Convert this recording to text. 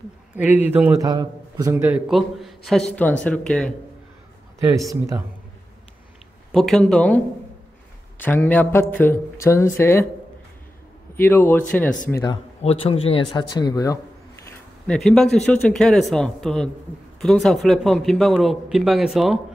LED 등으로 다 구성되어 있고 샤시 또한 새롭게 되어 있습니다. 복현동 장미아파트 전세 1억 5천이었습니다. 5층 중에 4층이고요. 네, 빈방점 co.kr에서 또 부동산 플랫폼 빈방에서